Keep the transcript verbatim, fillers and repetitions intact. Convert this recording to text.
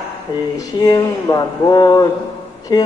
而生万物。